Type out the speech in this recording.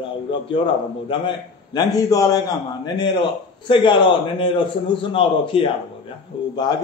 ကိုတော့ပြောတာတော့မဟုတ်။ဒါပေမဲ့လမ်းခရီးသွားတဲ့အခါမှာနည်းနည်းတော့စိတ်ကတော့နည်းနည်းတော့စနုစနောက်တော့ဖြစ်ရပါပေါ့ဗျာ။ဟိုဘာ